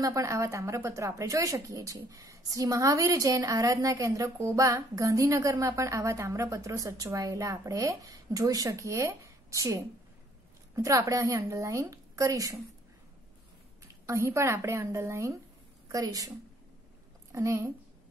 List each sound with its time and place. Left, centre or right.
0.0 s speech: right
14.0 s a woman's voice: right
15.9 s speech: right
17.3 s a woman's voice: right